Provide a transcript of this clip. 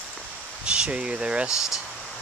Show you the rest.